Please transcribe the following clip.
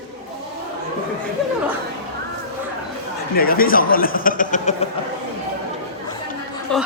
เหนื่อยกับพี่สองคนเลย